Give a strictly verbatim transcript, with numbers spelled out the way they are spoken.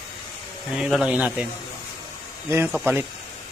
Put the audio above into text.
Ayan yung ilalagay natin. Yan yung kapalit.